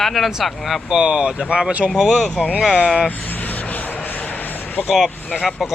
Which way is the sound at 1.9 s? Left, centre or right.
Centre.